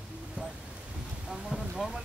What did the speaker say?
কারণ মনে করেন নর্মাল।